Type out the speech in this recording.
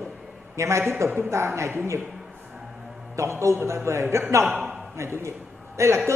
Ngày mai tiếp tục chúng ta ngày Chủ nhật cộng tu người ta về rất đông ngày Chủ nhật. Đây là cơ.